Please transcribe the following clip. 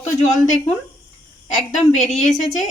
তো জল দেখুন একদম বেরিয়ে এসেছে।